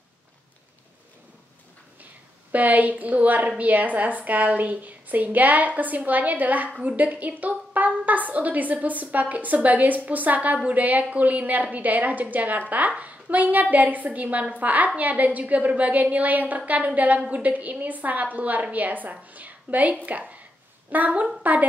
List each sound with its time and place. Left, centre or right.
2.5 s a woman's voice: right